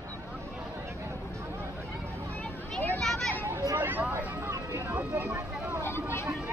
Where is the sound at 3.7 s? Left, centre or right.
Right.